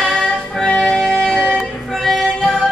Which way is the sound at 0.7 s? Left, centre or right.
Centre.